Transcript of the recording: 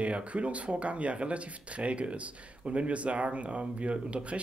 Der Kühlungsvorgang ja relativ träge ist. Und wenn wir sagen, wir unterbrechen